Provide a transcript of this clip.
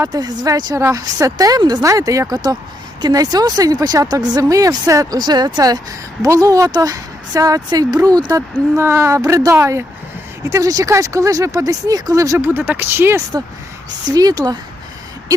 З вечора все темне, знаєте, як ото кінець осені, початок зими, все вже це болото, цей бруд набридає. І ти вже чекаєш, коли ж випаде сніг, коли вже буде так чисто, світло. І